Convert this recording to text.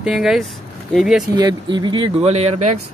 हैं guys ABS, EBD, dual airbags.